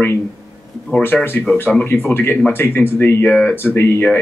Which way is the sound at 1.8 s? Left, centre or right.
Left.